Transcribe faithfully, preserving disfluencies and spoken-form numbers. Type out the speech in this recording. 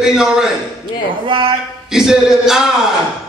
Be no rain. Yes. All right. He said, if I